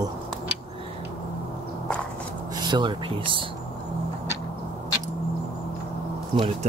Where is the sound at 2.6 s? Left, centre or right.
Centre.